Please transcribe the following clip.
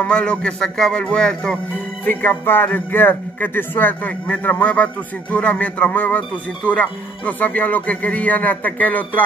Malo que sacaba el vuelto. Think about it, girl, que estoy suelto. Y mientras mueva tu cintura, mientras mueva tu cintura. No sabían lo que querían hasta que lo traje.